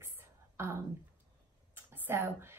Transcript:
So.